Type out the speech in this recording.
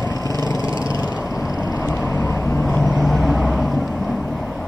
(no speech)